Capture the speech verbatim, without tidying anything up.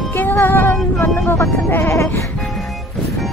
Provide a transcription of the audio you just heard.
여기는 맞는 것 같은데.